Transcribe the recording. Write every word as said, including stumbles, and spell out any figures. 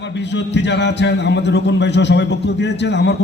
আমার বিশেষ অতিথি যারা আছেন, আমাদের রোকন ভাই সহ সবাই বক্তব্য দিয়েছেন। আমার।